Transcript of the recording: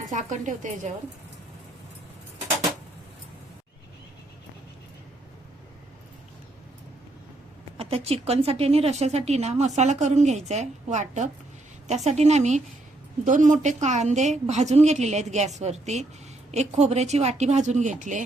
झाकण ठेवते याच्यावर. आता चिकनसाठी आणि रशासाठी ना मसाला करून घ्यायचा आहे वाटप. त्यासाठी ना मी 2 मोठे कांदे भाजून घेतलेले आहेत गॅसवरती, एक खोबऱ्याची वाटी भाजून घेतले.